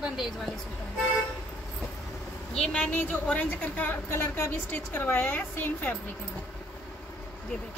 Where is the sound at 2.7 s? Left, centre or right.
Centre.